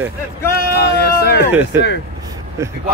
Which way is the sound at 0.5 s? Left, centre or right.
Left.